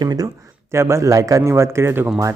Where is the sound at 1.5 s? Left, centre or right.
Right.